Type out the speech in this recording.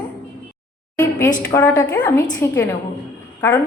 এই পেস্ট করাটাকে আমি ছেঁকে নেব, কারণ।